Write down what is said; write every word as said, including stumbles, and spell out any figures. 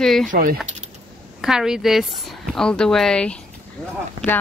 To Trolley. Carry this all the way down.